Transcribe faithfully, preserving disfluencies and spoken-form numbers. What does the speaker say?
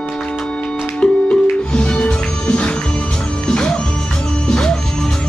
(no speech)